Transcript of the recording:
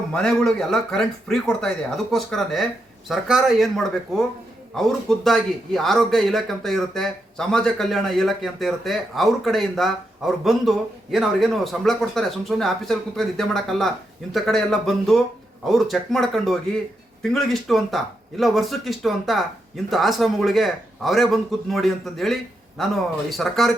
ಮನೆಗಳಿಗೆ ಎಲ್ಲ current free ಕೊಡ್ತಾ ಇದೆ. ಅದಕ್ಕೋಸ್ಕರನೇ ಸರ್ಕಾರ ಏನು ಮಾಡಬೇಕು, ಅವರು ಖುದ್ದಾಗಿ ಈ ಆರೋಗ್ಯ ಇಲಾಖೆ ಅಂತ ಇರುತ್ತೆ, ಸಮಾಜ ಕಲ್ಯಾಣ ಇಲಾಖೆ ಅಂತ ಇರುತ್ತೆ, ಅವ್ರ ಕಡೆಯಿಂದ ಅವ್ರು ಬಂದು ಏನು ಅವ್ರಿಗೇನು ಸಂಬಳ ಕೊಡ್ತಾರೆ, ಸುಮ್ಮನೆ ಆಫೀಸಲ್ಲಿ ಕುಂತ್ಕೊಂಡು ನಿದ್ದೆ ಮಾಡೋಕ್ಕಲ್ಲ. ಇಂಥ ಕಡೆ ಎಲ್ಲ ಬಂದು ಅವರು ಚೆಕ್ ಮಾಡ್ಕೊಂಡು ಹೋಗಿ ತಿಂಗಳಿಗಿಷ್ಟು ಅಂತ ಇಲ್ಲ ವರ್ಷಕ್ಕಿಷ್ಟು ಅಂತ ಇಂಥ ಆಶ್ರಮಗಳಿಗೆ ಅವರೇ ಬಂದು ಕೂತ್ ನೋಡಿ ಅಂತಂದೇಳಿ ನಾನು ಈ ಸರ್ಕಾರಕ್ಕೆ.